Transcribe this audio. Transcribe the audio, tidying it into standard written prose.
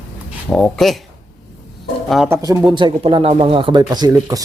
Okay. Tapos yung bonsai ko pala na mga kabay pasilip kasi.